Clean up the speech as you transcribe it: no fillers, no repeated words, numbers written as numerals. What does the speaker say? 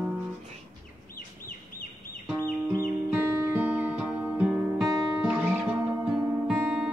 (no speech)